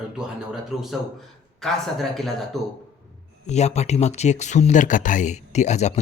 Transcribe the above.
परंतु हा नवरात्र उत्सव का साजरा केला जातो या पाठीमागची एक सुंदर कथा आहे, ती आज आपण.